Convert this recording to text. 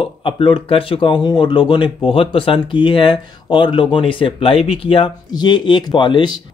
Upload कर चुका हूं और लोगों ने बहुत पसंद की है और लोगों ने इसे अप्लाई भी किया। ये एक पॉलिश।